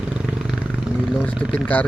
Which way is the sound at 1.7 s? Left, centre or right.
Centre.